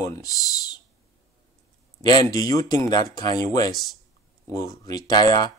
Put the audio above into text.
Then do you think that Kanye West will retire?